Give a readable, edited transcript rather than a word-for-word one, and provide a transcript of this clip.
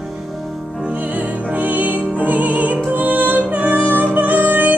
Willingly bound now by